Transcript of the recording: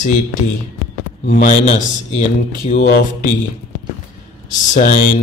Ct minus NQ of t sin.